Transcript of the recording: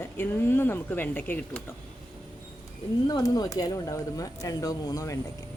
എന്ന് നമുക്ക് വെണ്ടയ്ക്ക കിട്ടും കേട്ടോ. എന്ന് വന്ന് നോക്കിയാലും ഉണ്ടാവും ഇതുമ്മ രണ്ടോ മൂന്നോ വെണ്ടയ്ക്ക.